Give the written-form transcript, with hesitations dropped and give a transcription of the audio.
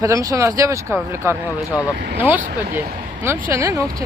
Тому що у нас дівчинка в лікарні лежала. Господи, ну взагалі не ногті.